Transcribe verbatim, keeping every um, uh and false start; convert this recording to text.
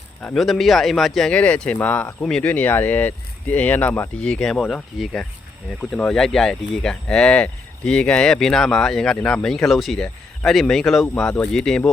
အမျိုးသမီးကအိမ်မှာကျန်ခဲ့တဲ့အချိန်မှာအခုမြင်တွေ့နေရတဲ့ဒီအိမ်ရဲ့နောက်မှာဒီရေကန်ပေါ့နော်ဒီရေကန်အဲအခုကျွန်တော်ရိုက်ပြရဲ့ဒီရေကန်အဲဒီရေကန်ရဲ့ဘေးနားမှာအရင်ကဒီနား main ခလုတ်ရှိတယ်အဲ့ဒီ main ခလုတ်မှာသူကရေတင်ဖို့။